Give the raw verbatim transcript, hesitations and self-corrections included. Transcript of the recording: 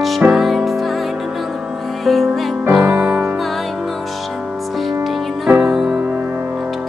Try and find another way, let go of my emotions. Do you know not to